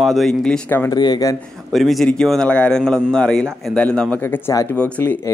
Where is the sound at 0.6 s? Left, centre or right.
Left.